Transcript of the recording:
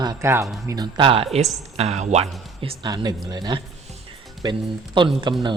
59 Minolta SR1 SR1 เลยนะ เป็นต้นกำเนิ